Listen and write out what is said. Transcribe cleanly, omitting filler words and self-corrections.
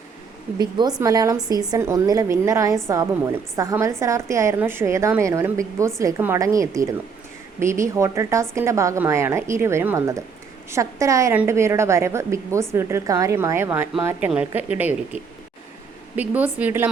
Big boss Malayalam season 1-ലെ വിന്നറായ സാബുമോനും സഹമത്സരാർത്ഥിയായിരുന്ന Shweta മേനോനും big ബോസിലേക്ക് മടങ്ങിയെത്തിയിരുന്നു. ബിബി hotel ടാസ്കിന്റെ ഭാഗമായാണ് ഇരുവരും വന്നത്. ശക്തരായ രണ്ടുപേരുടെ വരവ് ബിഗ് ബോസ് വീട്ടിൽ കാര്യമായ മാറ്റങ്ങൾക്ക് ഇടയൊരുക്കി. ബിഗ് ബോസ് വീട്ടിലെ.